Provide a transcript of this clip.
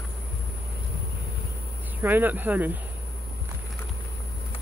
Straight up honey.